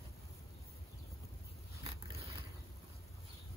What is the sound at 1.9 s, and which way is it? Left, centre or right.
Scrape, centre.